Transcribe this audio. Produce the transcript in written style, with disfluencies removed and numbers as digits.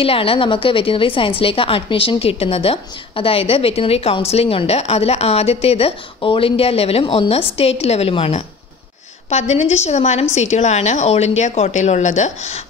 ഇതിലാണ് നമുക്ക് veterinary സയൻസിലേക്ക് admission കിട്ടുന്നത്. അതായത് വെറ്റിനറി കൗൺസിലിംഗ് ഉണ്ട്. അതിൽ ആദ്യത്തേത് ഓൾ ഇന്ത്യ ലെവലും ഒന്ന് സ്റ്റേറ്റ് ലെവലുമാണ്. 15% സീറ്റുകളാണ് ഓൾ ഇന്ത്യ കോട്ടയിലുള്ളത്.